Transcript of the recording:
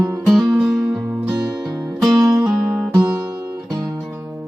(no speech)